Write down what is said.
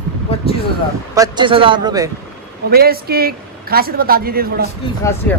25,000। 25,000 रुपये। और भैया इसकी खासियत बता दीजिए थोड़ा। इसकी खासियत।